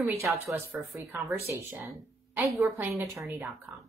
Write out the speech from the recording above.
Reach out to us for a free conversation at yourplanningattorney.com.